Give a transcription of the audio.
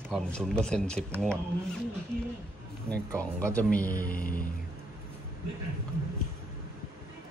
ผ่อน 0% 10 งวด ในกล่องก็จะมี